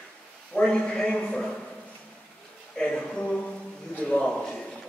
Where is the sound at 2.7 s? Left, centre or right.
Centre.